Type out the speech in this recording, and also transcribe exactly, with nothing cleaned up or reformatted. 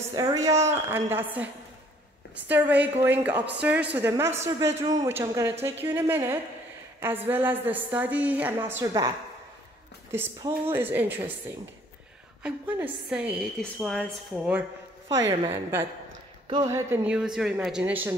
Area, and that's a stairway going upstairs to the master bedroom, which I'm gonna take you in a minute, as well as the study and master bath. This pole is interesting. I wanna say this was for firemen, but go ahead and use your imagination.